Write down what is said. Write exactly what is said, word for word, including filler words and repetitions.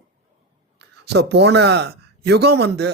So போன யுகம் வந்து.